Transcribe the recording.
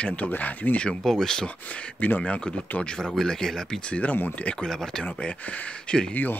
100 gradi, quindi c'è un po' questo binomio anche tutt'oggi fra quella che è la pizza di Tramonti e quella partenopea. Signori, io